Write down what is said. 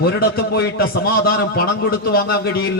ഒരിടത്തും പോയിട്ട് സമാധാനം പണം കൊടുത്തു വാങ്ങാൻ കഴിയില്ല.